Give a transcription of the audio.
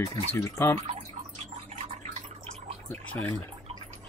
You can see the pump. That thing.